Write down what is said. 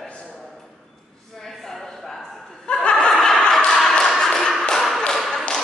She's wearing a stylish vest, which is.